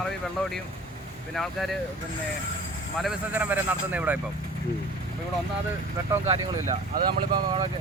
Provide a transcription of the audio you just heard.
വെള്ളമടിയും പിന്നെ ആൾക്കാർ പിന്നെ മലവിസർജനം വരെ നടത്തുന്ന ഇവിടെ ഇപ്പം. അപ്പോൾ ഇവിടെ ഒന്നാമത് വെട്ടവും കാര്യങ്ങളും ഇല്ല. അത് നമ്മളിപ്പോൾ.